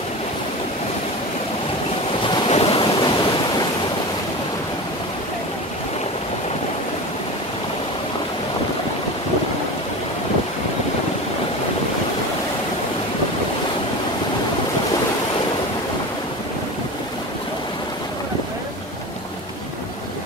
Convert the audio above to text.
(no speech)